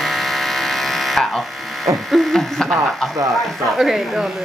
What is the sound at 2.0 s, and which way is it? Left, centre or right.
Speech, centre.